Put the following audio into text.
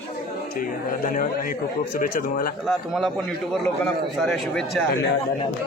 ठीक आहे, चला, धन्यवाद आणि खूप खूप शुभेच्छा तुम्हाला. चला, तुम्हाला पण युट्यूबर लोकांना खूप साऱ्या शुभेच्छा. धन्यवाद, धन्यवाद.